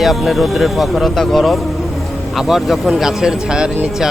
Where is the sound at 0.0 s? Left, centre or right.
Centre.